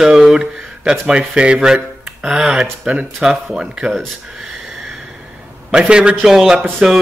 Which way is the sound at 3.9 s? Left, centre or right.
Centre.